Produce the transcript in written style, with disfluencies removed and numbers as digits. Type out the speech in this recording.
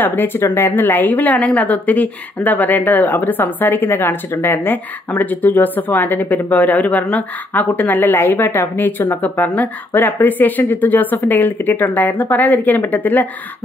അഭിനയിച്ചിട്ടുണ്ടായിരുന്നു. ലൈവിലാണെങ്കിൽ അതൊത്തിരി എന്താ പറയേണ്ടത്, അവർ സംസാരിക്കുന്ന കാണിച്ചിട്ടുണ്ടായിരുന്നേ. നമ്മുടെ ജിത്തു ജോസഫും ആന്റണി പെരുമ്പാവൂർ അവർ പറഞ്ഞു ആ കുട്ടി നല്ല ലൈവായിട്ട് അഭിനയിച്ചു എന്നൊക്കെ പറഞ്ഞ് ഒരു അപ്രീസിയേഷൻ ജിത്തു ജോസഫിന്റെ കയ്യിൽ കിട്ടിയിട്ടുണ്ടായിരുന്നു. പറയാതിരിക്കാനും പറ്റത്തില്ല.